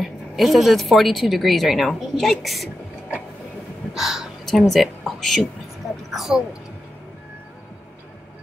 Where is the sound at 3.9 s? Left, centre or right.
Centre.